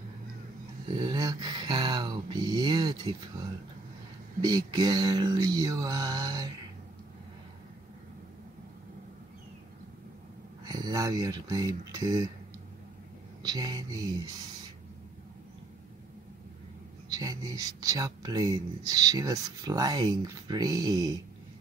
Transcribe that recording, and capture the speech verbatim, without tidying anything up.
Look how beautiful big girl you are. I love your name too, Janis. Janis Joplin, she was flying free.